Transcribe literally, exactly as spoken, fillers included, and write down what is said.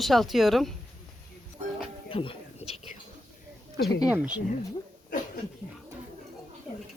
Boşaltıyorum. Tamam, çekiyorum. Çekiyor musun?